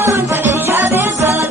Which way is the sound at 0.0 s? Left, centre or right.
Right.